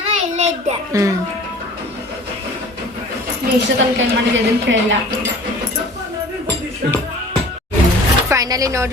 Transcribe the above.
ಇಲ್ಲೇ ಇದ್ದೆ. ನೀ ಇಷ್ಟ ತನಕ ಏನು ಮಾಡಿದೆ ಅದನ್ನು ಕೇಳಿಲ್ಲ. ಫೈನಲಿ.